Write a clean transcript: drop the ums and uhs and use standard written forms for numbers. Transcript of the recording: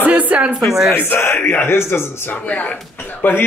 His sounds the worst. Yeah, his doesn't sound very good. No. But he